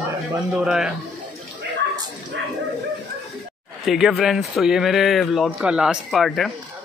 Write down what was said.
बंद हो रहा है। ठीक है फ्रेंड्स, तो ये मेरे व्लॉग का लास्ट पार्ट है।